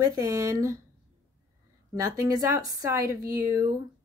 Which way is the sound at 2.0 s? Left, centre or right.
Centre.